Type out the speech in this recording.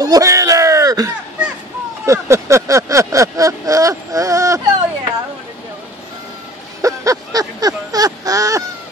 Winner! Hell yeah, I want to do it.